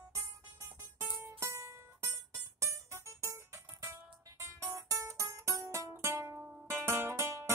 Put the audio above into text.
(no speech)